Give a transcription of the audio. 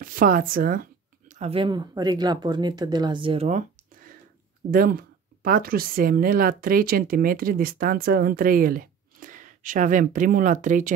Față, avem rigla pornită de la 0, dăm 4 semne la 3 cm distanță între ele. Și avem primul la 3